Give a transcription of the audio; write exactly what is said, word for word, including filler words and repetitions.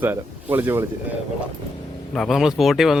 സാധനം പൊളിച്ച് പൊളിച്ച്. അപ്പോൾ നമ്മൾ സ്പോട്ടിൽ വന്ന്.